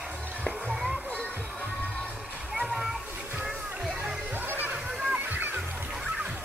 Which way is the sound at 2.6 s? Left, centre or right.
Centre.